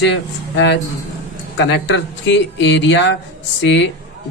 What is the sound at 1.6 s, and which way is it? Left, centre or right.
A man's voice, left.